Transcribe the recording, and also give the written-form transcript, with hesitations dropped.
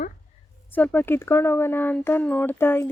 ಸ್ವಲ್ಪ ಕಿತ್ಕೊಂಡು ಹೋಗೋಣ ಅಂತ ನೋಡ್ತಾ ಇದ್ದೀನಿ.